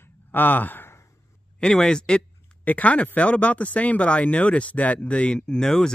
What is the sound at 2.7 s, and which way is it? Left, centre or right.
Speech, left.